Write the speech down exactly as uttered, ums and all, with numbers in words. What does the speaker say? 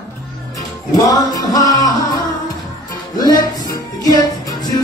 One heart, let's get.